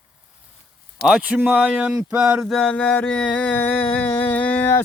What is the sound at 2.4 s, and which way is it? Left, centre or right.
Music, centre.